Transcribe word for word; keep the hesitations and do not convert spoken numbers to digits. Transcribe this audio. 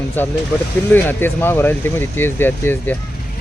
चाललोय, बट पिल्लू आहे ना, तेच मागं राहील, ते म्हणजे तेच द्या, तेच द्या.